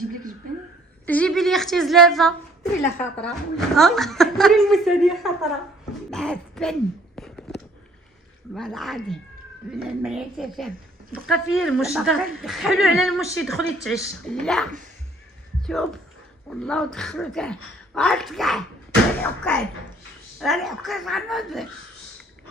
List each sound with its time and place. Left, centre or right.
1.0 s a woman's voice: centre
6.0 s a sound: centre
8.5 s a woman's voice: centre